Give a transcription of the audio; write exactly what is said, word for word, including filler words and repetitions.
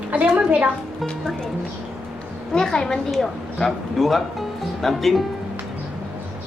อันนี้มันเผ็ดเหรอไม่เผ็ด นี่ไข่มันดีเหรอ ครับดูครับ น้ำจิ้ม